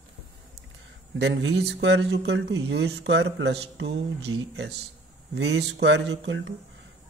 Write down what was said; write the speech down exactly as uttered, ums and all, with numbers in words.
Then v square is equal to u square plus two G S. V square is equal to